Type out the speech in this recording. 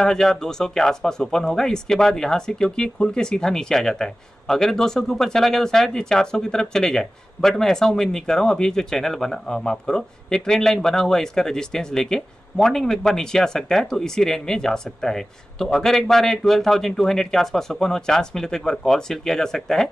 12,200 के आसपास ओपन होगा। इसके बाद यहाँ से क्योंकि खुल के सीधा नीचे आ जाता है, अगर 200 के ऊपर चला गया तो शायद ये 400 की तरफ चले जाए, बट मैं ऐसा उम्मीद नहीं कर रहा हूँ। अभी जो चैनल बना, माफ करो, एक ट्रेंड लाइन बना हुआ है, इसका रेजिस्टेंस लेके मॉर्निंग में एक बार नीचे आ सकता है, तो इसी रेंज में जा सकता है। तो अगर एक बार 12,200 के आसपास ओपन हो, चांस मिले तो एक बार कॉल सेल किया जा सकता है।